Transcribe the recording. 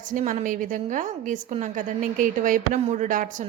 ని మనం ఈ విధంగా గీసుకున్నాం కదండి. ఇంకా ఇటువైపున 3 డాట్స్.